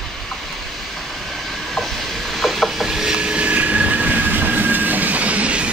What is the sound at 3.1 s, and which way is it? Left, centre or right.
Train, right.